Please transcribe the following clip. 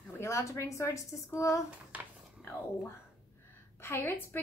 Are we allowed to bring swords to school? No. Pirates.